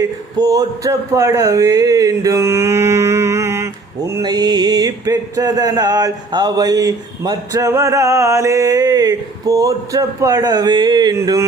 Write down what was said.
போற்றப்பட வேண்டும். உன்னை பெற்றதனால் அவள் மற்றவராலே போற்றப்பட வேண்டும்.